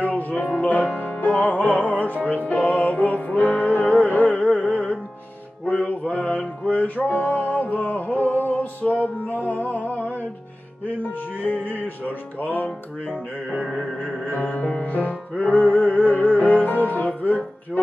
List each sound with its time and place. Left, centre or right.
0.0 s music: left
11.6 s music: left
14.5 s music: left